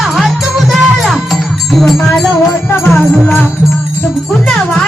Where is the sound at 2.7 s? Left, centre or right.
Left.